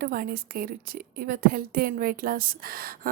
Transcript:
To Vani's Kairuchi. ಇವತ್ತು healthy and weight loss.